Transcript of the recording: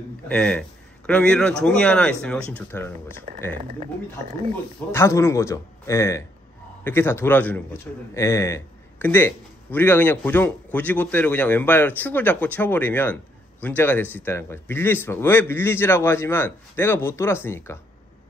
예. 그럼 이런 종이 하나 있으면 훨씬 좋다라는 거죠. 예. 내 몸이 다 도는 거죠. 다 도는 거죠. 예. 이렇게 다 돌아주는 거죠. 예. 근데 우리가 그냥 곧이곧대로 그냥 왼발 축을 잡고 쳐버리면 문제가 될 수 있다는 거죠. 밀릴 수밖에. 왜 밀리지라고 하지만 내가 못 돌았으니까.